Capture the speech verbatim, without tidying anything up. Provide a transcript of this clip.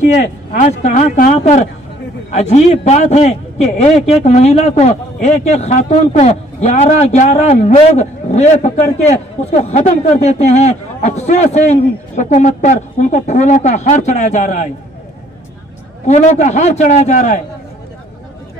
देखिए आज कहाँ कहाँ पर अजीब बात है कि एक एक महिला को, एक एक खातून को ग्यारह ग्यारह लोग रेप करके उसको खत्म कर देते हैं। अफसोस है इन हुकूमत पर, उनको फूलों का हार चढ़ाया जा रहा है, फूलों का हार चढ़ाया जा रहा है।